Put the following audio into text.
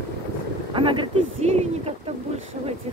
Она говорит, и зелени как-то больше в этих.